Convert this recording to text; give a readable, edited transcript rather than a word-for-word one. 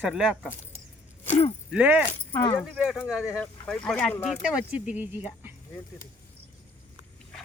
సర్లే అక్క, లే. అవన్నీ వేయటం కాదే, పైపు. అది అటు తీస్తే వచ్చిద్ది ఈజీగా. ఏంటిది?